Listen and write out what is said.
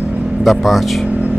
Da parte.